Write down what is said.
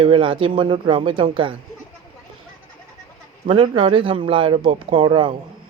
เวลาที่มนุษย์เราไม่ต้องการ มนุษย์เราได้ทำลายระบบของเรา